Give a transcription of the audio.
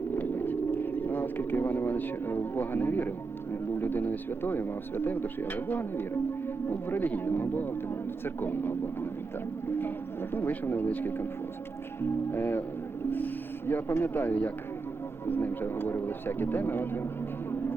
Робити. Ну, а оскільки Іван Іванович в Бога не вірив, він був людиною святою, мав святе в душі, але в Бога не вірив. Ну, в релігійного Бога, в церковного Бога навіть так. От, ну, вийшов невеличкий конфуз. Я пам'ятаю, як з ним вже говорили всякі теми, от він.